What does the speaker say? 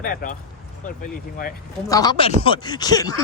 แบตเหรอ เปิดไฟหรี่ทิ้งไว้ สักพักแบตหมดเข็น